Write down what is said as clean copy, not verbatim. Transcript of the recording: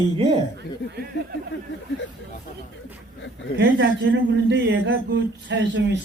이게 개 자체는 그런데 얘가 그 사회성이.